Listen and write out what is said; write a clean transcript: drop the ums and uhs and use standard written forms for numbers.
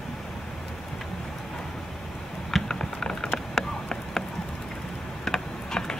(no speech)